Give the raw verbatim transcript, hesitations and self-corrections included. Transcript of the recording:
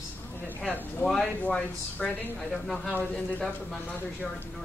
And it had wide, wide spreading. I don't know how it ended up in my mother's yard in North.